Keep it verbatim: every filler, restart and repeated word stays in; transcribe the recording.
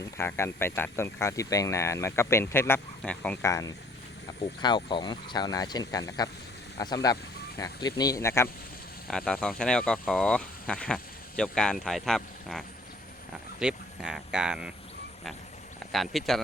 พากันไปตัดต้นข้าวที่แปลงนา มันก็เป็นเคล็ดลับนะของการ ปลูกข้าวของชาวนาเช่นกันนะครับ อ่าสำหรับนะคลิปนี้นะครับ อ่าต่อทอง Channel ก็ขอ จบการถ่ายทำอ่า อ่าคลิปอ่าการ อ่าการพิจาร